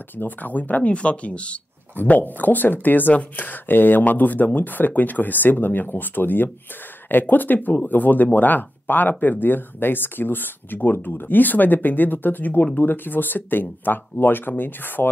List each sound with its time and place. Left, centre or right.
0.2 s speech: left
2.0 s speech: left